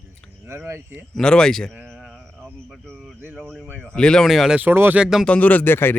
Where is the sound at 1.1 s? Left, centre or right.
Centre.